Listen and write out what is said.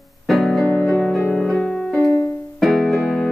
(no speech)